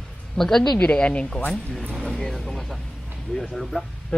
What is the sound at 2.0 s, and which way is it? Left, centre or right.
Speech, centre.